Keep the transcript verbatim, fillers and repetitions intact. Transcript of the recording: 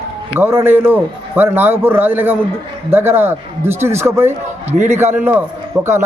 గౌరవనీయులు వారి నాగపూర్ రాజలింగం దగ్గర దృష్టి తీసుకుపోయి బీడీ కాలనీలో ఒక.